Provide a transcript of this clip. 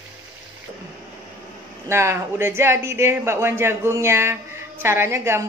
Nah, udah jadi deh bakwan jagungnya. Caranya gampang.